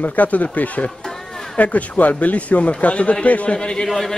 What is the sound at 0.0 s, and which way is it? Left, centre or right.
Speech, left.